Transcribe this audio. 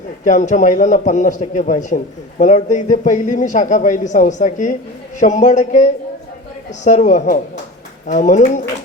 की आमच्या महिलांना 50% पाहिजे. मला वाटतं इथे पहिली मी शाखा पाहिली संस्था की 100% सर्व. हो, म्हणून.